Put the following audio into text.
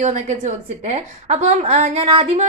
എന്നൊക്കെ ചോദിച്ചിട്ട്. അപ്പം ഞാൻ ആദ്യമേ